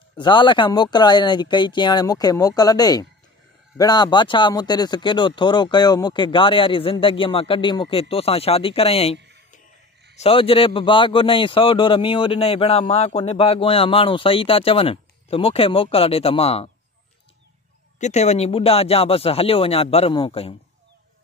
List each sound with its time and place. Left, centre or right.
0.2 s a man's voice: left
17.9 s a man's voice: left